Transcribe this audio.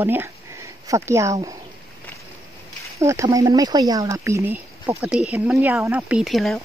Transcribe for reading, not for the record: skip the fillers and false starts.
เนี่ย ฝักยาว เออ ทำไมมันไม่ค่อยยาวล่ะปีนี้ ปกติเห็นมันยาวนะ ปีที่แล้ว